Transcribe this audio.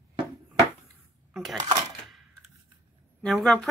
Okay. Now we're going to